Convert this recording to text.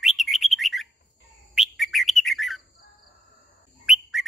(no speech)